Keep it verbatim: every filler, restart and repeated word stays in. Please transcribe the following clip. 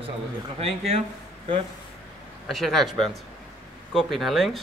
Nog één keer. Goed. Als je rechts bent, kopje naar links.